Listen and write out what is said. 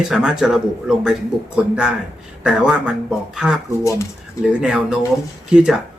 สามารถจะระบุลงไปถึงบุคคลได้ แต่ว่ามันบอกภาพรวมหรือแนวโน้มที่จะ